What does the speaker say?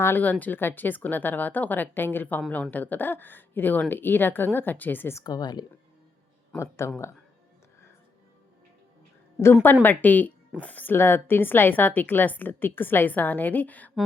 4 అంచులు కట్ చేసుకున్న తర్వాత ఒక రెక్టాంగిల్ ఫామ్లో ఉంటుంది కదా, ఇదిగోండి ఈ రకంగా కట్ చేసేసుకోవాలి మొత్తంగా. దుంపని బట్టి థిన్ స్లైసా థిక్ స్లైసా అనేది.